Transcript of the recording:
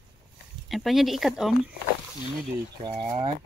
Apanya diikat, Om? Ini diikat.